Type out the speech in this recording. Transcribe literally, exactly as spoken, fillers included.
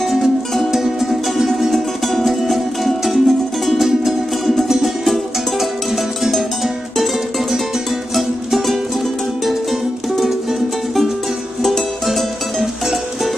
(no speech)